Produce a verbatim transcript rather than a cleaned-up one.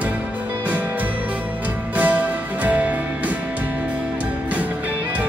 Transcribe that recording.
(no speech)